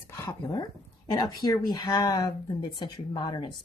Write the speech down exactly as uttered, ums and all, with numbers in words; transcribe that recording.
Popular. And up here we have the mid-century modernist.